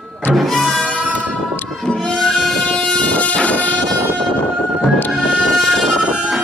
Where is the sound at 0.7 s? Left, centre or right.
Left.